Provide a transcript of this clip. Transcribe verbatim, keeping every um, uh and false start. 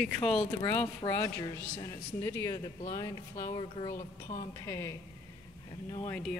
Called Ralph Rogers, and it's Nydia, the Blind Flower Girl of Pompeii. I have no idea.